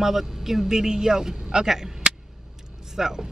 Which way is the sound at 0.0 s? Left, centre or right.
Centre.